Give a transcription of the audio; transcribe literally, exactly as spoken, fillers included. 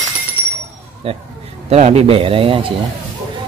Đây, tức là bị bể ở đây anh chị nhé.